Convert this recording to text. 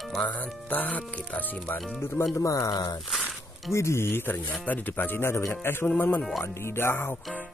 Mantap, kita simpan dulu teman-teman. Widih, ternyata di depan sini ada banyak es krim teman-teman. Wadidaw.